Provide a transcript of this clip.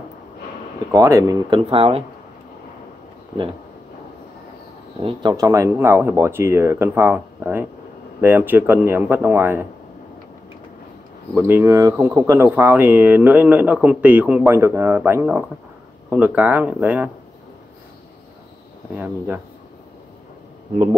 Thì có để mình cân phao đấy. Này. Đấy, trong này lúc nào cũng phải bỏ chì để cân phao. Đấy. Đây em chưa cân thì em vứt ra ngoài này. Bởi mình không cân đầu phao thì lưỡi nó không tì, không bành được, đánh nó không được cá đấy này. Anh em nhìn chưa? Một bộ.